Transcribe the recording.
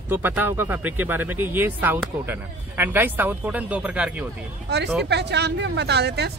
तो पता होगा फैब्रिक के बारे में कि ये साउथ कॉटन है। And guys south cotton दो प्रकार की होती है, और इसकी पहचान भी हम बता देते हैं।